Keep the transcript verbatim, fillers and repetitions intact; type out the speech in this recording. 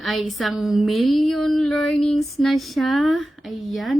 Ay isang million learnings na siya. Ayan.